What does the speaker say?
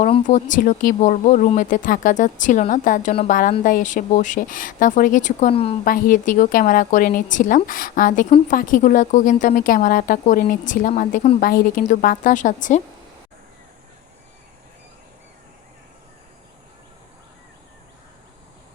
গরম পড়ছিল কি বলবো, রুমেতে থাকা যাচ্ছিল না, তার জন্য বারান্দায় এসে বসে তারপরে কিছুক্ষণ বাহিরের দিকেও ক্যামেরা করে নিচ্ছিলাম। আর দেখুন পাখিগুলোকেও কিন্তু আমি ক্যামেরাটা করে নিচ্ছিলাম। আর দেখুন বাইরে কিন্তু বাতাস আছে।